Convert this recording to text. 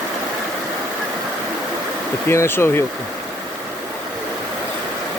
Такий знайшов гілку.